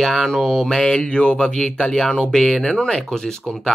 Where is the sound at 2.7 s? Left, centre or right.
Left.